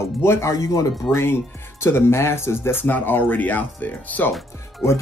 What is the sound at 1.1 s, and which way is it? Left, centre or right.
Speech, left.